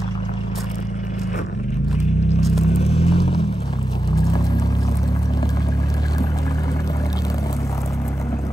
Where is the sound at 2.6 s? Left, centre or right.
Left.